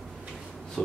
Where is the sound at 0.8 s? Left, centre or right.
Centre.